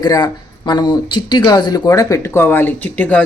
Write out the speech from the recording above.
దగ్గర మనము చిట్టి గాజులు కూడా పెట్టుకోవాలి. చిట్టి గాజులు.